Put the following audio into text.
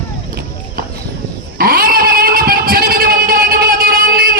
ఆరవ రౌండ్ 1800 అడుగుల దూరాన్ని.